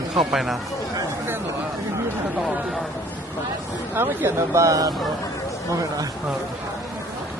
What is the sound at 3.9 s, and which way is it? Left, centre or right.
Speech, right.